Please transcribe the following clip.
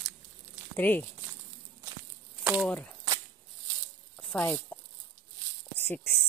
3, 4, 5, 6.